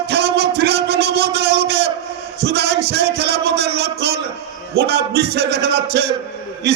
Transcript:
খেলাফত ফিরে আসবে নবুয়তের আলোকে। সুতরাং সেই খেলাফতের লক্ষণ গোটা বিশ্বে দেখা যাচ্ছে।